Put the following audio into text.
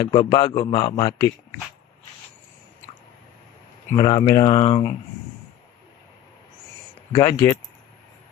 Nagbabago, mga kamatik. Marami ng gadget.